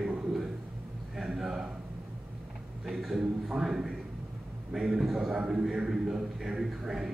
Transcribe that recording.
Neighborhood, and they couldn't find me, mainly because I knew every nook, every cranny.